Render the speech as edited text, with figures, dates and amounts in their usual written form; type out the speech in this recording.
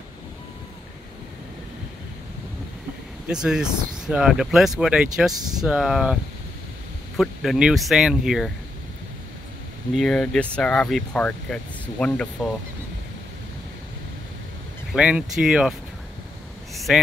This is the place where they just put the new sand here near this RV park. It's wonderful. Plenty of sand.